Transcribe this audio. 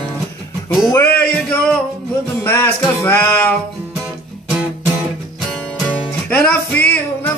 Where you going with the mask I found? And I feel.